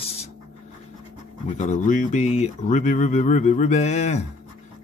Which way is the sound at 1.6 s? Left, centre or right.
Left.